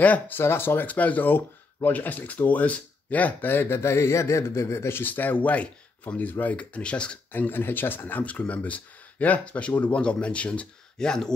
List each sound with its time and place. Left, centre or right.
0.0 s speech: left
0.4 s speech: left; by 7.2 s centre
7.3 s speech: left; by 11.3 s centre